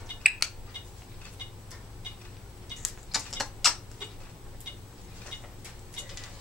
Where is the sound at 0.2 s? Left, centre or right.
Centre.